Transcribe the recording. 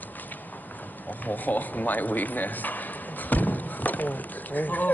โอ้โห my weakness.